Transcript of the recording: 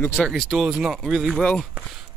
Looks like this door's not really well.